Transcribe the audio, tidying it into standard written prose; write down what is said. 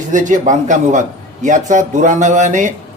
परिषदेचे बांधकाम विभाग याचा दुरान्वयाने.